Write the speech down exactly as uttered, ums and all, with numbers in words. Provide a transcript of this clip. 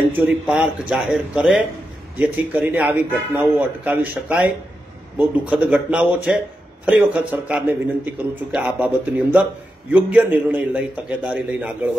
Century park જાહેર કરે, જેથી કરીને આવી ઘટનાઓ અટકાવી શકાય. બહુ દુઃખદ ઘટનાઓ છે. ફરી વખત સરકારને વિનંતી કરું છું કે આ બાબતની અંદર યોગ્ય નિર્ણય લઈ, તકેદારી લઈને આગળ.